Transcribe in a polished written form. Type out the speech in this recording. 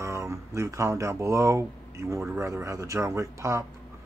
Leave a comment down below. You would rather have the John Wick pop.